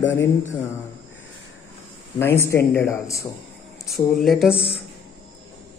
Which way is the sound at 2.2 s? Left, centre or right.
Centre.